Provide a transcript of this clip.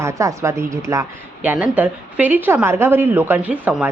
चहाचा आस्वादही घेतला. यानंतर फेरीच्या मार्गावरील लोकांशी संवाद.